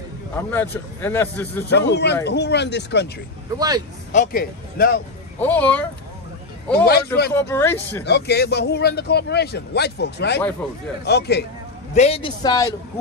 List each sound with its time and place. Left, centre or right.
0.4 s a man's voice: centre
1.7 s a man's voice: left
3.5 s speech: centre
4.1 s speech: left
5.4 s speech: centre
6.8 s a man's voice: left
7.3 s a man's voice: centre
8.0 s a man's voice: left
11.9 s a man's voice: left